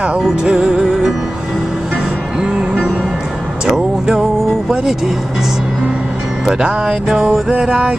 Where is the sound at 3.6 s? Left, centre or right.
Centre.